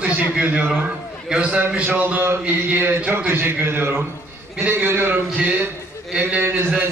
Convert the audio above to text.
Teşekkür ediyorum. Göstermiş olduğu ilgiye çok teşekkür ediyorum. Bir de görüyorum ki evlerinizden